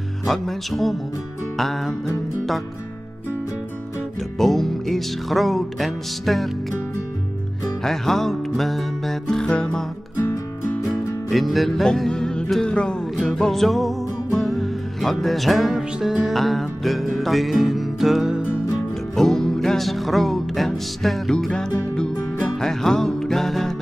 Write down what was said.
Hangt mijn schommel aan een tak. De boom is groot en sterk, hij houdt me met gemak. In de lente grote boom, zomer, in de herfst en aan de winter. De boom is groot en sterk, hij houdt me.